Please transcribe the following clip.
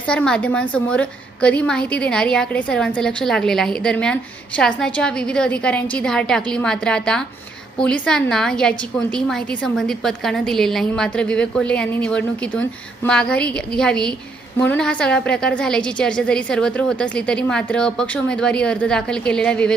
प्रसार माध्यमांसमोर कधी माहिती देणार याकडे सर्वांचं लक्ष लागलेलं आहे. दरम्यान शासनाच्या विविध अधिकाऱ्यांची धाड टाकली, मात्र आता पोलिसांना याची कोणतीही माहिती संबंधित पथकानं दिलेली नाही. मात्र विवेक कोल्हे यांनी निवडणुकीतून माघारी घ्यावी म्हणून हा सगळा प्रकार झाल्याची चर्चा जरी सर्वत्र होत असली तरी मात्र अपक्ष उमेदवारी अर्ज दाखल केलेल्या विवेक.